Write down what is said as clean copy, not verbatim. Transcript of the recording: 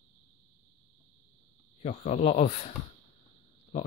You've got a lot of